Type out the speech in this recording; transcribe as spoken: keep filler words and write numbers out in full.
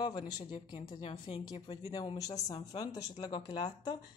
Van is egyébként egy olyan fénykép vagy videóm is, azt hiszem, fönt, esetleg aki látta.